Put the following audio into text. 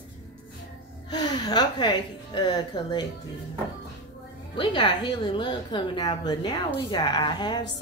Okay, collective. We got healing love coming out, but now we got I have